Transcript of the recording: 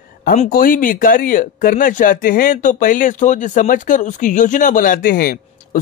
हम कोई भी कार्य करना चाहते हैं तो पहले सोच समझकर उसकी योजना बनाते हैं।